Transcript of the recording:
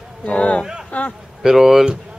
Oh. Ah. Pero el,